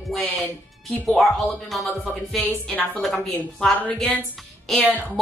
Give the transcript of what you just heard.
When people are all up in my motherfucking face and I feel like I'm being plotted against. And